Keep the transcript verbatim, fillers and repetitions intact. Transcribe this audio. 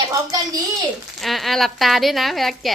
พร้อมกันดี อ่ะอ่ะหลับตาด้วยนะเวลาแกะ